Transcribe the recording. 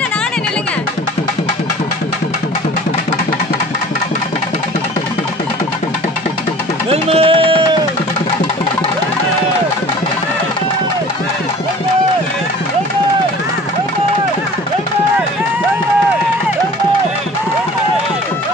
நானே நில்லுங்க.